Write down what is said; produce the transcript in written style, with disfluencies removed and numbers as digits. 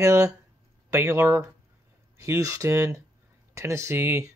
Baylor, Houston, Tennessee.